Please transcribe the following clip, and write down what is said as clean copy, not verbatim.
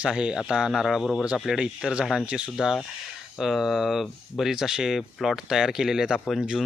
आहे. आता नारळाबरोबरच आपल्याकडे इतर झाडांचे सुद्धा बरीच असे प्लॉट तयार केलेले आहेत आपण जून.